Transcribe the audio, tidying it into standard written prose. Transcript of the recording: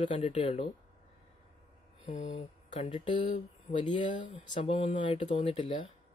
കണ്ടിട്ടേ ഉള്ളൂ. കണ്ടിട്ട് വലിയ സംഭവമൊന്നും ആയിട്ട് തോന്നിയിട്ടില്ല.